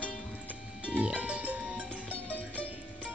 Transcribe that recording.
Yes.